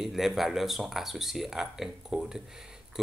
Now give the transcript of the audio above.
Les valeurs sont associées à un code que